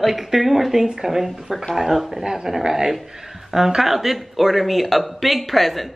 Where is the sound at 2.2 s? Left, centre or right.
Right.